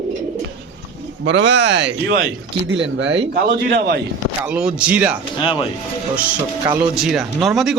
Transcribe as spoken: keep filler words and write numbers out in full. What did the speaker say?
বড় ভাই। জি ভাই। কি দিলেন ভাই? কালো জিরা ভাই। কালো জিরা। হ্যাঁ ভাই। দর্শক, কালো জিরা নর্মাদি।